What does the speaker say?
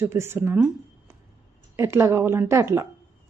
చూపిస్తున్నాను. ఎట్లా కావాలంటే అట్లా.